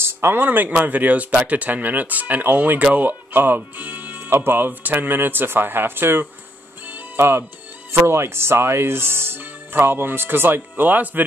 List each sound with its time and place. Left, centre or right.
0.0 s speech: right
7.2 s speech: right